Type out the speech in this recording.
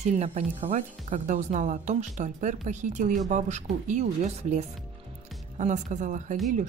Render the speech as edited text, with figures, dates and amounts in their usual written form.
Сильно паниковать, когда узнала о том, что Альпер похитил ее бабушку и увез в лес. Она сказала Халилю,